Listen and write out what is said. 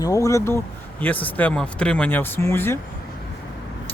Огляду, є система втримання в смузі.